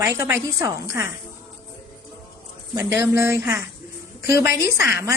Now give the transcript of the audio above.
ว้กับใบที่สองค่ะ เหมือนเดิมเลยค่ะ คือใบที่สามอะ